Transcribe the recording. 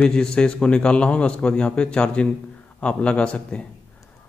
चीज़ से इसको निकालना होगा। उसके बाद यहाँ पे चार्जिंग आप लगा सकते हैं।